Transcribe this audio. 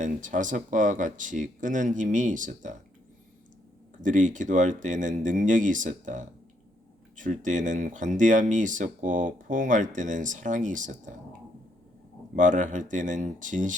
자석과 같이 끄는 힘이 있었다. 그들이 기도할 때에는 능력이 있었다. 줄 때에는 관대함이 있었고 포옹할 때는 사랑이 있었다. 말을 할 때는 진실.